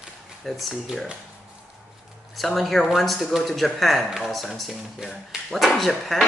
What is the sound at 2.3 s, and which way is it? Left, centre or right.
Speech, centre.